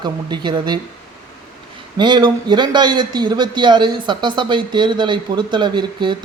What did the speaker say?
முடிகிறது. மேலும் 2026 சட்டசபை தேர்தலை பொறுத்தளவிற்கு.